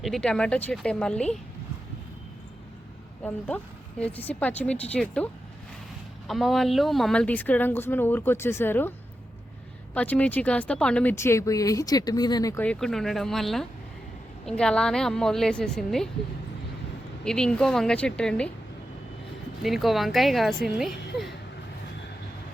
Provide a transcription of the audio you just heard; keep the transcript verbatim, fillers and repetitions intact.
ఇది టమాటో చెట్టే మళ్ళీ ఇదంతా. ఇది వచ్చేసి పచ్చిమిర్చి చెట్టు. అమ్మ వాళ్ళు మమ్మల్ని తీసుకురావడం కోసం ఊరికి వచ్చేసారు. పచ్చిమిర్చి కాస్త పండు మిర్చి అయిపోయాయి చెట్టు మీదనే కొయ్యకుండా ఉండడం వల్ల. ఇంకా అలానే అమ్మ వదిలేసేసింది. ఇది ఇంకో వంగ చెట్టు అండి. దీనికి వంకాయ కాసింది.